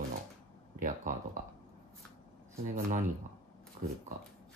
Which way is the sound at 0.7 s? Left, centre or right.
Right.